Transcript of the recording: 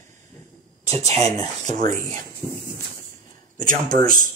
to 10-3. The Jumpers